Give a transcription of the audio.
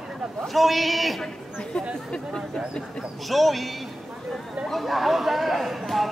Joey! Joey! Komm nach Hause!